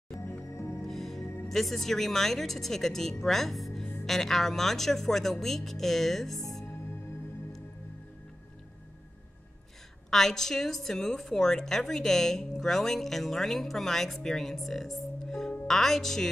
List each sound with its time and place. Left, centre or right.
0.2 s music: left
0.8 s music: centre
1.2 s music: left
1.5 s speech: centre
10.0 s a woman's voice: centre